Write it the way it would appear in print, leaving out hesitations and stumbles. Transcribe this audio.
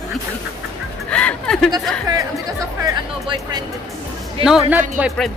Because of her ano, boyfriend. No, not boyfriend.